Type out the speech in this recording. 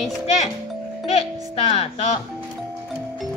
して、でスタート。